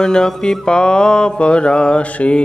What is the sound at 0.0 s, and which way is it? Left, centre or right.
Mantra, centre.